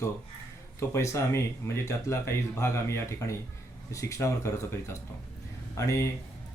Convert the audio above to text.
तो पैसा आम्ही म्हणजे त्यातला काही भाग आम्ही या ठिकाणी शिक्षणावर खर्च करीत असतो आणि.